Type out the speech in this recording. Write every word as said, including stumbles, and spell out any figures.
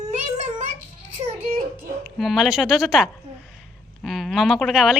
मम्माला शोधत होता. हं, मम्मा कुठं गावाला?